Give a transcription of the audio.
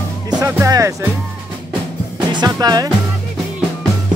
Que santa é essa aí? Que santa é?